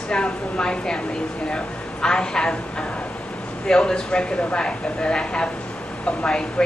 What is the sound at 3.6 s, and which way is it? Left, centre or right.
A woman's voice, centre.